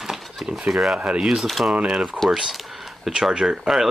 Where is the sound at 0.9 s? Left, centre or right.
Right.